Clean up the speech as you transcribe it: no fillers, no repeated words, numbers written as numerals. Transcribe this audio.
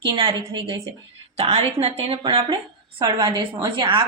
કિનારી થઈ ગઈ છે. તો આ રીતના તેને પણ આપણે સડવા દેશું. હજી આ.